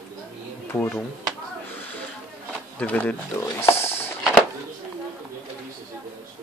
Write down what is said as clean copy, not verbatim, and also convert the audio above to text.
Por 1. DVD 2.